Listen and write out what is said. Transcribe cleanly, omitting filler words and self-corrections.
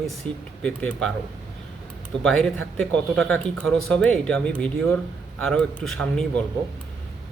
Seat পেতে পারো। তো বাইরে থাকতে কত টাকা কি খরচ হবে, এটা আমি ভিডিওর আরও একটু সামনেই বলবো।